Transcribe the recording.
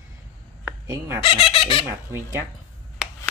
Yến mạch nè, yến mạch nguyên chất.